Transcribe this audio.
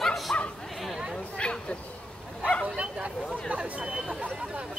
Nee, dat was geen touch.